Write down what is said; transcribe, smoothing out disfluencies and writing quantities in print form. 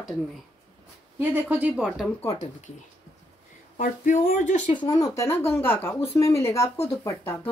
Cotton में। ये देखो जी बॉटम कॉटन की, और प्योर जो शिफॉन होता है ना गंगा का, उसमें मिलेगा आपको दुपट्टा।